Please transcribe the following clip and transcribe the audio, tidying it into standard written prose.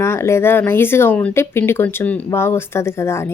లేదా నైస్గా ఉంటే పిండి కొంచెం బాగా వస్తుంది కదా అని.